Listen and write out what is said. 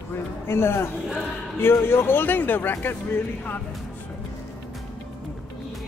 You're holding the racket really hard.